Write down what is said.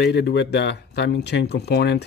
With the timing chain component.